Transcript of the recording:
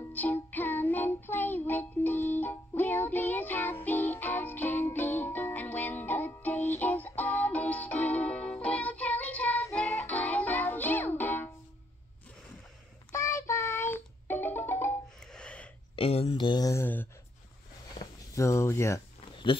You come and play with me? We'll be as happy as can be. And when the day is almost through, we'll tell each other I love you. Bye-bye. And so yeah, this.